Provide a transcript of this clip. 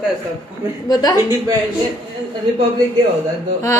है सब। बता। Independence Republic day होता है तो। हाँ।